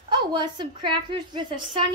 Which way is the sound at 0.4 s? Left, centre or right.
Centre.